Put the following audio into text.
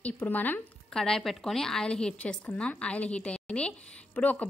ఇప్పుడు మనం కడాయి పెట్టుకొని ఆయిల్ హీట్ చేసుకుందాం. ఆయిల్ హీట్ అయింది. ఇప్పుడు ఒక